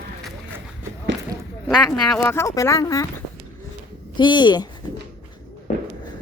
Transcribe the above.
ล้างหน้าออกเข้าไปล้างหน้า พี่